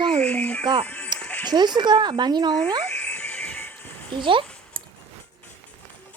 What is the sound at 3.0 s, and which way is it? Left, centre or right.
Music, centre.